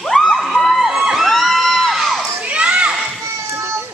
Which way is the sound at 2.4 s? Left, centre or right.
Right.